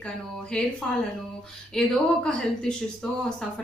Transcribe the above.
అను, hair fall అను, ఏదో ఒక health ఇష్యూస్తో suffer.